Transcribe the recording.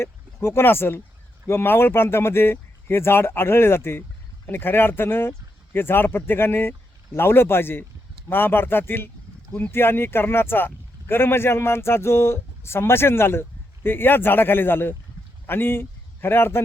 कोकण असेल किंवा मावळ प्रांतामध्ये हे झाड आढळले जाते आणि खऱ्या अर्थानं हे झाड प्रत्येकाने लावलं पाहिजे. महाभारतातील कुंती आणि कर्णाचा कर्मजन्मांचा जो संभाषण झालं ते याच झाडाखाली झालं आणि खऱ्या अर्थाने.